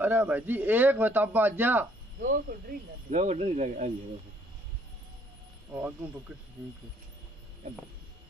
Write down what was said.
अरे भाई जी, एक बता बाजा। दो को डर लगे। दो को डर लगे, आ। ओ, आगू पकड़, ठीक है।